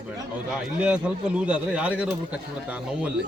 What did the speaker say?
ಬೇಡ, ಹೌದಾ? ಇಲ್ಲೇ ಸ್ವಲ್ಪ ಲೂಸ್ ಆದ್ರೆ ಯಾರಿಗಾರು ಒಬ್ರು ಕಚ್ಬಿಡುತ್ತೆ ಆ ನೋವಲ್ಲಿ.